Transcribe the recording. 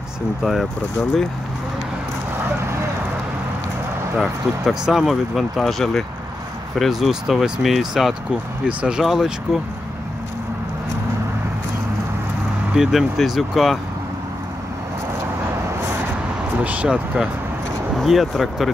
Сінтая продали. Так, тут так само відвантажили фрезу 180-ку і сажалочку під МТЗюка. Площадка є, трактор.